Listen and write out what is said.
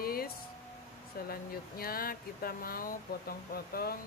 Selanjutnya kita mau potong-potong.